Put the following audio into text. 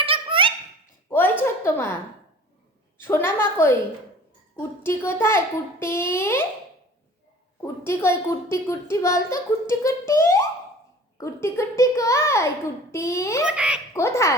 কই ছোট্ট মা? সোনা মা কই? কুট্টি কোথায়? কুট্টি, কুট্টি কই? কুট্টি কুট্টি বলতো, কুট্টি কুট্টি কুট্টি কুট্টি কই? কুট্টি কোথায়?